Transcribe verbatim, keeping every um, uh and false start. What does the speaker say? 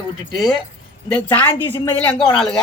விட்டுட்டு இந்த சாந்தி சிம்மதியில எங்கே போனாலுங்க?